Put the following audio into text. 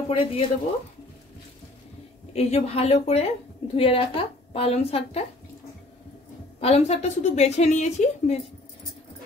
করে দিয়ে দেবো এই যে ভালো করে ধুয়ে রাখা পালং শাকটা। পালং শাকটা শুধু বেছে নিয়েছি।